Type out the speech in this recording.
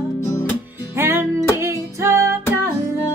And he took a